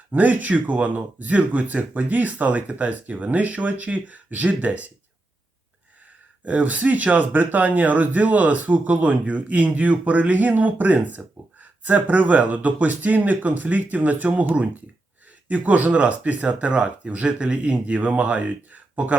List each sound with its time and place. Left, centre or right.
0.1 s speech: right
6.4 s speech: right
15.4 s speech: right